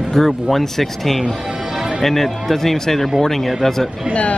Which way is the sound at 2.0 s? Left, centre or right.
Centre.